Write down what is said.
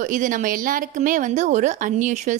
இது நம்ம எல்லாருக்குமே வந்து ஒரு அன்யூஷுவல்.